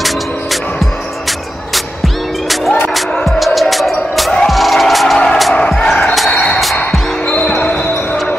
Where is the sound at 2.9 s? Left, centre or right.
Centre.